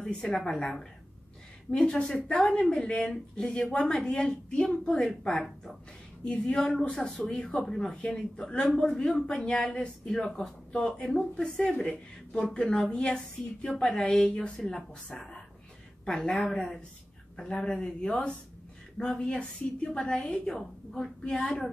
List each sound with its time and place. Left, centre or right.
0.0 s a woman's voice: centre
1.7 s speech: centre
6.2 s speech: centre
7.6 s speech: centre
10.7 s speech: centre
20.4 s speech: centre